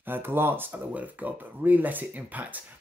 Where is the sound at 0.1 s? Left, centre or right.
Right.